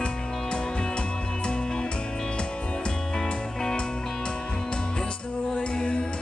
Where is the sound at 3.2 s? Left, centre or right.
Centre.